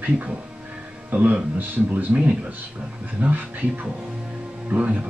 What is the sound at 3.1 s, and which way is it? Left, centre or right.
A man's voice, right.